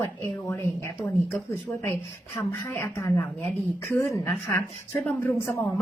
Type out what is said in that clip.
ดเอวอะไรอย่างเงี้ยตัวนี้ก็คือช่วยไปทำให้อาการเหล่านี้ดีขึ้นนะคะ ช่วยบำรุงสมอง